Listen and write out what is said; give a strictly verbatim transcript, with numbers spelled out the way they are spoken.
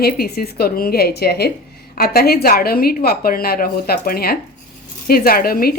हे पीसेस करून घ्यायचे आहेत. आता हे जाडं मीठ वापरणार आहोत आपण ह्यात. हे जाडं मीठ.